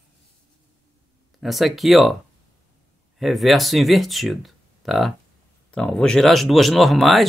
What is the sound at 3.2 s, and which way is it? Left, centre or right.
Speech, centre.